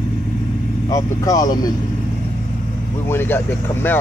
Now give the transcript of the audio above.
Off the column, and we went and got the Camaro.